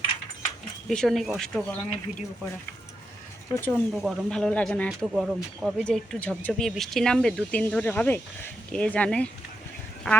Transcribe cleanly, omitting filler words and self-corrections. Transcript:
ভীষণই কষ্ট গরমে ভিডিও করা, প্রচণ্ড গরম, ভালো লাগে না এত গরম। কবে যে একটু ঝপঝপিয়ে বৃষ্টি নামবে, 2-3 ধরে হবে কে জানে।